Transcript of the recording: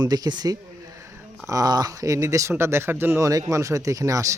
দেখেছি। এই নিদর্শনটা দেখার জন্য অনেক মানুষ হয়তো এখানে আসে।